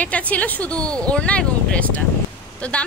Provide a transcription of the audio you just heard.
এটা ছিল শুধু ওড়না এবং ড্রেসটা। তো দাম।